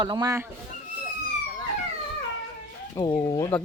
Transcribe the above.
ลงมา โอ้ยบัก